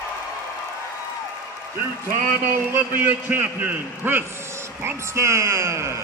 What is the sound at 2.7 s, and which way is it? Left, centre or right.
A man's voice, right.